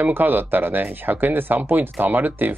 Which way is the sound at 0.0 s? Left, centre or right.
Right.